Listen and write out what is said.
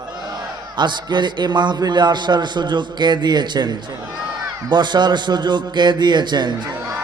আজকের এই মাহফিলে আসার সুযোগ কে দিয়েছেন? বসার সুযোগ কে দিয়েছেন?